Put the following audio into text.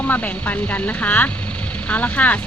มาแบ่งปันกันนะคะ เอาละค่ะ